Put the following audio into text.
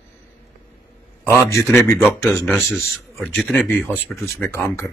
आप जितने भी डॉक्टर्स, नर्सेस और जितने भी हॉस्पिटल्स में काम कर